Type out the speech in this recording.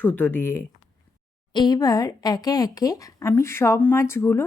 সুতো দিয়ে। এইবার একে একে আমি সব মাছগুলো।